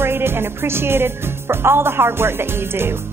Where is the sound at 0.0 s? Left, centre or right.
Right.